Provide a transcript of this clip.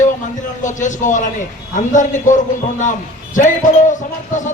మందిరంలో చేసుకోవాలని అందరినీ కోరుకుంటున్నాం. జై బలో సమర్థ.